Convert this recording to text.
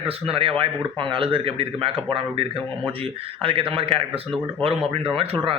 வந்து நிறைய வாய்ப்பு கொடுப்பாங்க. அழுதருக்கு எப்படி இருக்குது, மேக்கப் போடாமல் எப்படி இருக்குது உங்கள் மூஞ்சி, அதுக்கேற்ற மாதிரி கேரக்டர்ஸ் வந்து வரும் அப்படின்ற மாதிரி சொல்கிறாங்க.